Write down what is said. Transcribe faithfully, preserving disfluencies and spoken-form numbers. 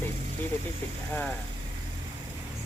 สิบชี้ไปที่สิบห้า